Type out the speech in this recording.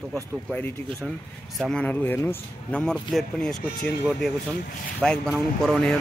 कस्तो क्वालिटीको छन् सामानहरू हेर्नुहोस्। नम्बर प्लेट पनि यसको चेन्ज गरिदिएको छौँ। बाइक बनाउनु पर्ने।